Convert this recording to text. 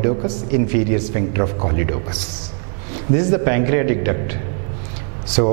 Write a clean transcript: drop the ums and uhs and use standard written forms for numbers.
Choledochus, inferior sphincter of choledochus. This is the pancreatic duct. So